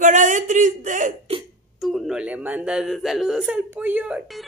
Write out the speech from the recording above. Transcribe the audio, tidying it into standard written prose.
Cara de tristeza. Tú no le mandas saludos al pollón.